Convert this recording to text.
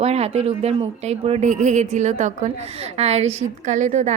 হাতে রূপদার মুখটাই পুরো ঢেকে গেছিলো তখন। আর শীতকালে তো।